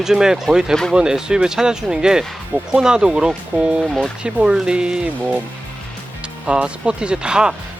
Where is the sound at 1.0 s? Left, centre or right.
Centre.